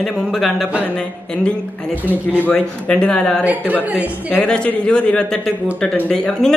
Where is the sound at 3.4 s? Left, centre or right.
Right.